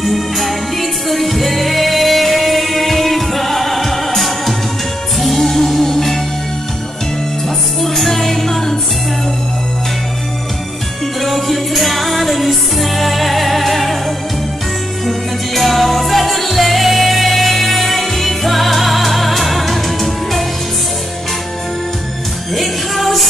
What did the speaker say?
Mij niet vergeven. Toe, het was voor mij maar een spel. Droog je tranen nu snel. Ik wil met jou verder leven. Ik hou.